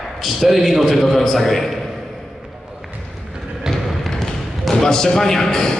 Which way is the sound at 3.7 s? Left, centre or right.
Centre.